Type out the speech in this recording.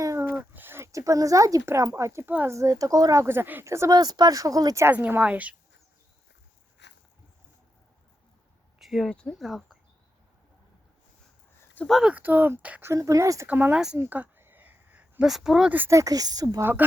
Типа не ззаді прям, а типа з такого ракурсу. Ти себе з першого лиця знімаєш. Чи я це не гавкає? Собака, хто, якщо не помиляюсь, така малесенька, безпородиста якась собака.